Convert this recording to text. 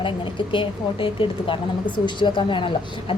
എങ്ങനെയൊക്കെ ഫോട്ടോയൊക്കെ എടുത്തു, കാരണം നമുക്ക് സൂക്ഷിച്ച് വെക്കാൻ വേണമല്ലോ.